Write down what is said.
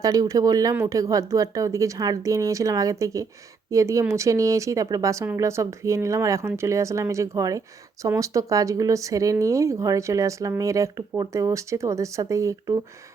তাড়াতাড়ি উঠে পড়লাম, উঠে ঘর দুয়ারটা ওদিকে ঝাড় দিয়ে নিয়েছিলাম আগে থেকে, দিয়ে দিয়ে মুছে নিয়েছি। তারপরে বাসনগুলো সব ধুয়ে নিলাম। আর এখন চলে আসলাম এই যে ঘরে, সমস্ত কাজগুলো সেরে নিয়ে ঘরে চলে আসলাম। মেয়েরা একটু পড়তে বসছে, তো ওদের সাথেই একটু।